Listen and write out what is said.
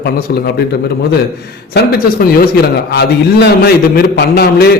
பண்ண சொல்லுங்க அப்படின்ற மாதிரி போது சன் பிக்சர்ஸ் கொஞ்சம் யோசிக்கிறாங்க. அது இல்லாம இது மாரி பண்ணாமலே.